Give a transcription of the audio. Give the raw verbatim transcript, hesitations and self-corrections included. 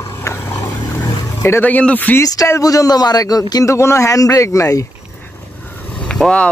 এটাতে কিন্তু free style পর্যন্ত মারে, কিন্তু কোনো হ্যান্ড ব্রেক নাই। ওয়াও।